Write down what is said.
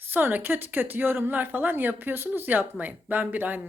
Sonra kötü kötü yorumlar falan yapıyorsunuz, yapmayın. Ben bir anne.